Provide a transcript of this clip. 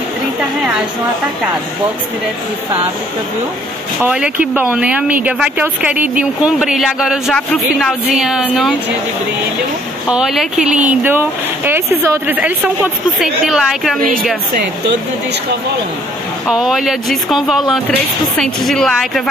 R$ 30 no atacado, box direto de fábrica, viu? Olha que bom, né, amiga? Vai ter os queridinhos com brilho agora já pro final de ano. De brilho. Olha que lindo. Esses outros, eles são quantos por cento de lycra, amiga? 3%, todo no Discovolan. Olha, Discovolan, 3% de lycra.